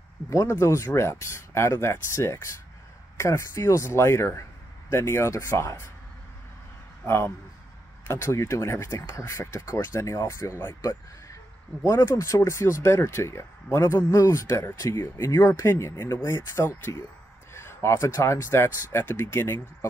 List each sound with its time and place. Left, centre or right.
0.3 s speech: left
7.1 s speech: left